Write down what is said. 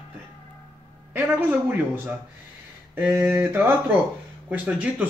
È una cosa curiosa. Tra l'altro questo oggetto